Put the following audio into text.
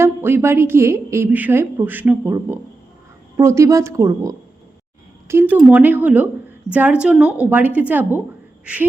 ওই বাড়ি গিয়ে এই বিষয়ে প্রশ্ন করব, প্রতিবাদ করব। কিন্তু মনে হলো যার জন্য ও বাড়িতে যাব সে।